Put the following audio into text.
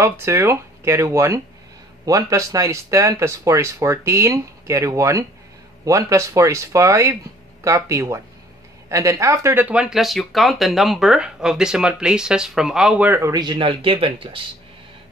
2, carry 1. 1 plus 9 is 10, plus 4 is 14, carry 1. 1 plus 4 is 5, copy 1. And then after that one, class, you count the number of decimal places from our original given, class.